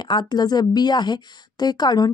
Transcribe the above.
आतलं जे बी आहे ते काढून.